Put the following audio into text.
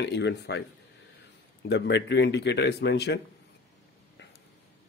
Even 5. The battery indicator is mentioned.